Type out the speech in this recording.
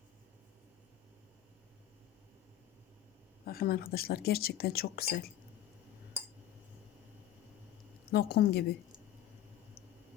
Bakın arkadaşlar, gerçekten çok güzel. Lokum gibi.